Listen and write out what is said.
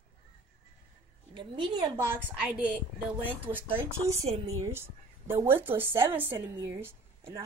The medium box I did, the length was 13 centimeters, the width was 7 centimeters, and the